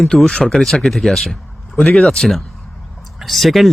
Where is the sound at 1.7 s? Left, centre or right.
Left.